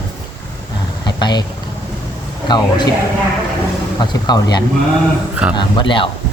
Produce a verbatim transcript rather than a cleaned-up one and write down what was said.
อ่าให้ไปเก้าสิบเก้าสิบเก้าเหรียญ ครับ อ่าหมดแล้ว